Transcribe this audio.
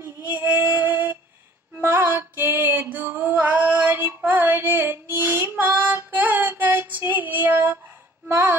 हे। माँ के दुआर पर नीमक गछिया, माँ।